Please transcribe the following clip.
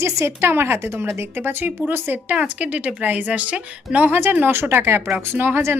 যে সেটটা আমার হাতে তোমরা দেখতে পাচ্ছ, এই পুরো সেটটা আজকের ডেটে প্রাইস আসছে 9,900 টাকা অ্যাপ্রক্স। 9,900।